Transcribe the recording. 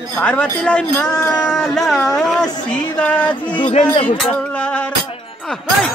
पार्वतीलाई माला शिवाजीलाई।